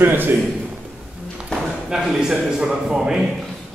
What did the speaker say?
Trinity. Natalie set this one up for me.